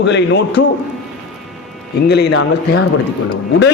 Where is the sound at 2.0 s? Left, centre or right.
Left.